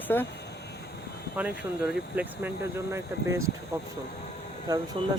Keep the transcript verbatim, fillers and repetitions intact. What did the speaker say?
অনেক সুন্দর, রিফ্লেক্সমেন্টের জন্য একটা বেস্ট অপশন, কারণ সন্ধ্যা।